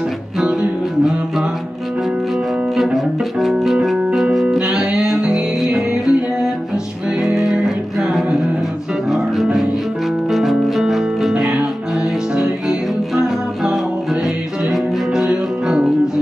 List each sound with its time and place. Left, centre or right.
2.7 s music: centre
14.2 s music: centre